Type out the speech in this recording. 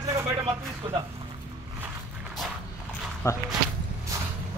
బయట మొత్తం తీసుకుందాం.